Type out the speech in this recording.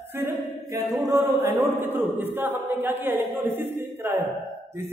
फिर कैथोड और एनोड के थ्रू इसका हमने क्या किया, इलेक्ट्रोलिसिस कराया। जैसे।